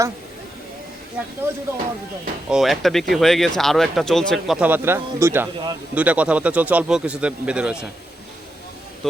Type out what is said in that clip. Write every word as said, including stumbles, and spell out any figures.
ও, একটা বিক্রি হয়ে গিয়েছে, আরও একটা চলছে কথাবার্তা, দুইটা দুইটা কথাবার্তা চলছে, অল্প কিছুতে বেঁধে রয়েছে। তো।